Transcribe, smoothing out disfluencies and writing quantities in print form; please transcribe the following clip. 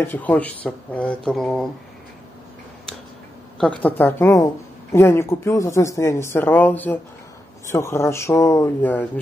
Хочется, поэтому как-то так. Ну, я не купил, соответственно, я не сорвался. Все хорошо, я не